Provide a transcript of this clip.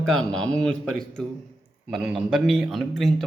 నామమును స్మరిస్తూ మనందరినీ అనుగ్రహించ.